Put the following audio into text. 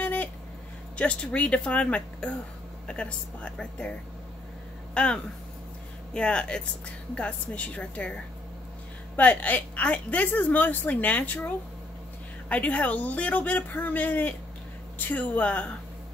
In it just to redefine my, oh, I got a spot right there. Yeah, it's got some issues right there. But this is mostly natural. I do have a little bit of perm in it to